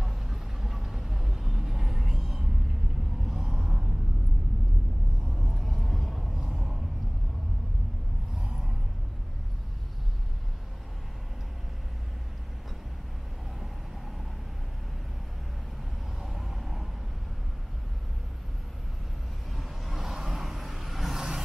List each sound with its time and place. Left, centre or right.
0.0 s vehicle: centre
3.3 s a sound: centre
5.3 s vehicle: centre
6.3 s a sound: centre
16.2 s vehicle: centre
19.5 s vehicle: centre